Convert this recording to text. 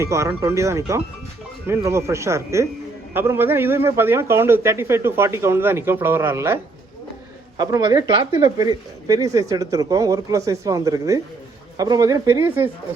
நிற்கும், அரௌண்ட் 20 தான் நிற்கும். மீன் ரொம்ப ஃப்ரெஷ்ஷாக இருக்குது. அப்புறம் பார்த்தீங்கன்னா இதுவுமே பார்த்தீங்கன்னா count 35 to 40 count தான் நிற்கும் ஃப்ளவர் ஆலில். அப்புறம் பார்த்தீங்கன்னா கிளாத்தில் பெரிய பெரிய சைஸ் எடுத்திருக்கோம். 1 கிலோ சைஸ்லாம் வந்துருக்குது. அப்புறம் பார்த்தீங்கன்னா பெரிய சைஸ்.